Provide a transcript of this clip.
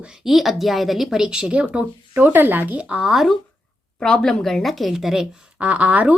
ಈ ಅಧ್ಯಾಯದಲ್ಲಿ ಪರೀಕ್ಷೆಗೆ ಟೋಟಲ್ ಆಗಿ 6 ಪ್ರಾಬ್ಲಮ್ಗಳನ್ನ ಕೇಳ್ತಾರೆ. ಆ 6.